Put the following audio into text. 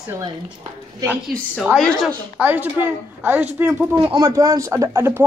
Excellent. Thank you so much. I used to pee and poop on my pants at the park.